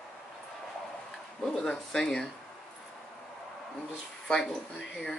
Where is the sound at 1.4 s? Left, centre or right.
Centre.